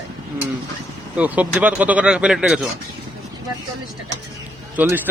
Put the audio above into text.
তো সবজি ভাত কত টাকা প্লেট রেখেছো? সবজি ভাত 40 টাকা। 40।